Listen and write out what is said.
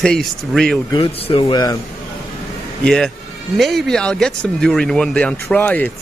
Taste real good. So yeah, maybe I'll get some durian one day and try it.